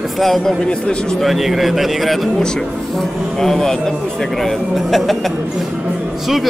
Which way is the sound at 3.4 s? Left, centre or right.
Centre.